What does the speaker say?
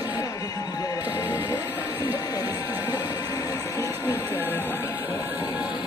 Each weekday.